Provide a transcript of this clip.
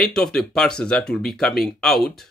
Rate of the pulses that will be coming out.